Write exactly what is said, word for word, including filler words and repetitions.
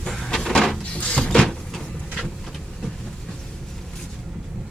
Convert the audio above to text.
(no speech)